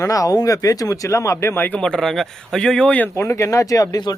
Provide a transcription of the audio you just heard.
அவங்க பேச்சு மூச்சு இல்லாம அப்படியே மயக்கம் போட்டுறாங்க. ஐயோ என் பொண்ணுக்கு என்னாச்சு அப்படின்னு சொல்லிட்டு.